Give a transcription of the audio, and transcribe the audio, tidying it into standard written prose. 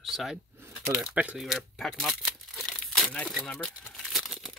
Side. So they're basically, we're gonna pack them up. A nice little number.